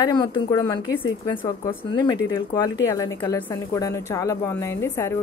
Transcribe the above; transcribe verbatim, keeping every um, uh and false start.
శారీ మొత్తం కూడా మనకి సీక్వెన్స్ వర్క్ వస్తుంది. మెటీరియల్ క్వాలిటీ అలానే కలర్స్ అన్ని కూడాను చాలా బాగున్నాయండి. శారీ.